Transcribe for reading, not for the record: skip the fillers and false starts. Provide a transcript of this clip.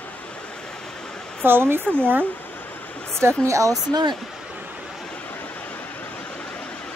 Follow me for more. Stephanie Allison Art.